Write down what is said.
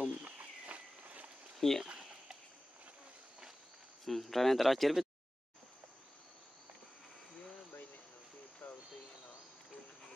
ញាក់រ៉ាទៅដល់ជិត។